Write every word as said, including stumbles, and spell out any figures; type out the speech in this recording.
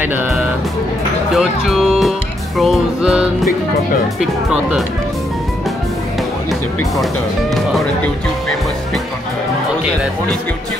The Teochew frozen pig trotter. Pig trotter. This is a pig trotter. It's called the Teochew famous pig trotter. Okay, that's only Teochew.